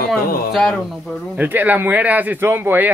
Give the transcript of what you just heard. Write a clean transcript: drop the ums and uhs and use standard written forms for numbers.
Vamos a luchar uno por uno. Es que las mujeres así son, pues ellas.